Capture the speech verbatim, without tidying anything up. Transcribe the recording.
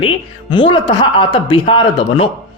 ಮೂಲತಃ ಆತ ಬಿಹಾರದವನು.